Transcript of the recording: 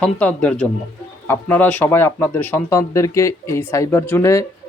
সন্তানদের জন্য। আপনারা সবাই আপনাদের সন্তানদেরকে এই সাইবার জোনে।